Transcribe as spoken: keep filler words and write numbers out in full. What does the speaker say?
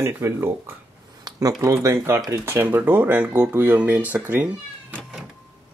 It will lock. Now close the ink cartridge chamber door and go to your main screen.